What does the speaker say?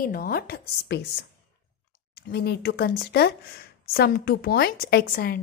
Naught space. We need to consider some 2 points x and